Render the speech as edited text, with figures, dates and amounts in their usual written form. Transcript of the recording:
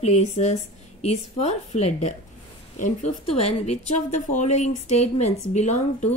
Places is for flood. And fifth one, which of the following statements belong to